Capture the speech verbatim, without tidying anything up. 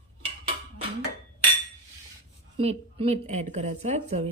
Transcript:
आणि मीठ मीठ ॲड करायचं आहे चवी.